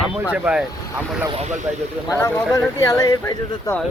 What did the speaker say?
अमोलचे bye, अमोलला goggle पाहिजे होते. मला गॉगल होती, याला हे पाहिजे होतं.